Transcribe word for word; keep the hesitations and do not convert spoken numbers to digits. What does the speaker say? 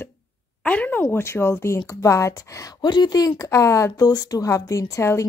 I don't know what you all think, but what do you think uh, those two have been telling?